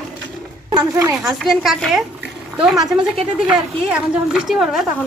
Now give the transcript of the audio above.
মানুষের নাই, হাজবেন্ড কাটে, তো মাঝে মাঝে কেটে দিবে আর কি। এখন যখন বৃষ্টি পড়বে তখন।